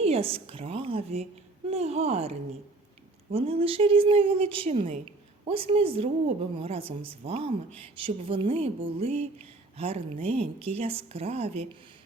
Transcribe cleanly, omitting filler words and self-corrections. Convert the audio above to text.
Яскраві, не гарні. Вони лише різної величини. Ось ми зробимо разом з вами, щоб вони були гарненькі, яскраві.